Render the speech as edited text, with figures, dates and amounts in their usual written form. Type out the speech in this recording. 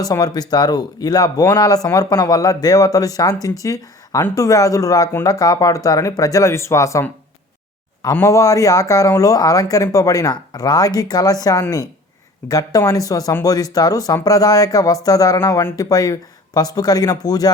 సమర్పిస్తారు. ఇలా బోనాల సమర్పణ వల్ల దేవతలు శాంతించి అంటువ్యాధులు రాకుండా కాపాడుతారని ప్రజల విశ్వాసం. అమ్మవారి ఆకారంలో అలంకరింపబడిన రాగి కలశాన్ని ఘట్టం అని సంబోధిస్తారు. సాంప్రదాయక వస్త్రధారణ, వంటిపై పసుపు కలిగిన పూజ.